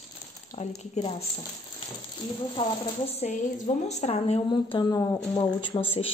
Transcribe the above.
Olha que graça. E vou falar pra vocês, vou mostrar, né, eu montando uma última cestinha.